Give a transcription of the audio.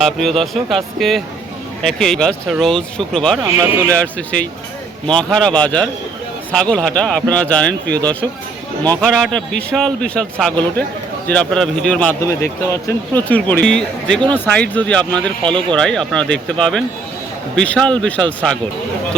প্রিয় দর্শক, আজকে 1 আগস্ট রোজ শুক্রবার আমরা চলে আসছি সেই মৌখাড়া বাজার ছাগলহাটা। আপনারা জানেন প্রিয় দর্শক, মখারাহাটা বিশাল বিশাল ছাগল ওঠে, যেটা আপনারা ভিডিওর মাধ্যমে দেখতে পাচ্ছেন প্রচুর পরিমাণ। যে কোনো সাইট যদি আপনাদের ফলো করাই আপনারা দেখতে পাবেন বিশাল বিশাল ছাগল। তো